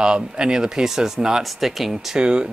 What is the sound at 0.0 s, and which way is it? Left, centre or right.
Speech, centre.